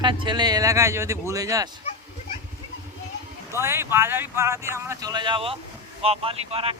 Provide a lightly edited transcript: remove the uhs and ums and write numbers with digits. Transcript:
ছেলে এলাকায় যদি ভুলে যাস। তো এই বাজারি পাড়া দিয়ে আমরা চলে যাব কপালি পাড়া।